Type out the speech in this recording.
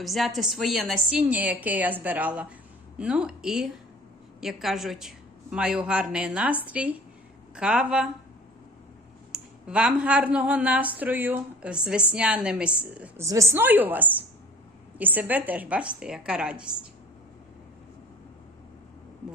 Взяти своє насіння, яке я збирала. Ну і, як кажуть, маю гарний настрій, кава. Вам гарного настрою, з весною вас! І себе теж, бачите, яка радість.